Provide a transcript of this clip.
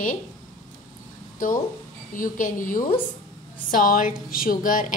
तो you can use salt, sugar.